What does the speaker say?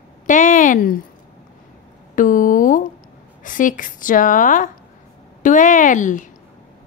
10. 2 6 ja 12.